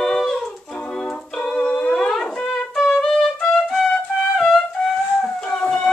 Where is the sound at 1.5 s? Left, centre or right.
Left.